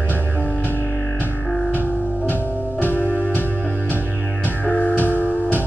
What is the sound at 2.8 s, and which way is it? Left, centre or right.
Music, left.